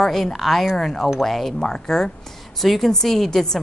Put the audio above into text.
An iron away marker. So you can see he did some